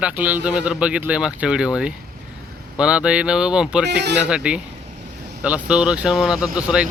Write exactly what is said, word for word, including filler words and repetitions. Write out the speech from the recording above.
टाकलेलं तुम्ही तर बघितलंय मागच्या व्हिडिओमध्ये, पण आता हे नवं बंपर टिकण्यासाठी त्याला संरक्षण म्हणून आता दुसरा एक.